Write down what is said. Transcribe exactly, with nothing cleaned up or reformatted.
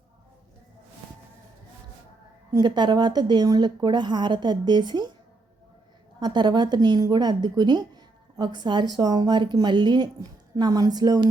ఇంకా తర్వాత దేవుళ్ళకి కూడా హారతి అద్దేసి ఆ తర్వాత నేను కూడా అద్దుకుని ఒకసారి స్వామివారికి మళ్ళీ నా మనసులో ఉన్న.